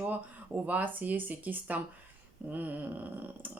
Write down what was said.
У вас є якісь там.